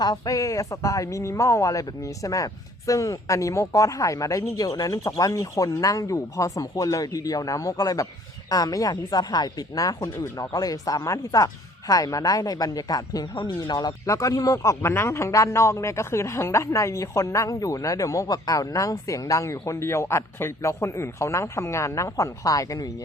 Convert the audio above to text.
าเฟ่สไตล์มินิมอลอะไรแบบนี้ใช่ไหมซึ่งอันนี้โมก็ถ่ายมาได้ไม่เยอะนะเนื่องจากว่ามีคนนั่งอยู่พอสมควรเลยทีเดียวนะโมก็เลยแบบไม่อยากที่จะถ่ายติดหน้าคนอื่นเนาะก็เลยสามารถที่จะถ่ายมาได้ในบรรยากาศเพียงเท่านี้เนาะแล้วก็ที่โมกออกมานั่งทางด้านนอกเนี่ยก็คือทางด้านในมีคนนั่งอยู่นะเดี๋ยวโมกแบบอ้าวนั่งเสียงดังอยู่คนเดียวอัดคลิปแล้วคนอื่นเขานั่งทำงานนั่งผ่อนคลายกันอยู่อย่างเงี้ย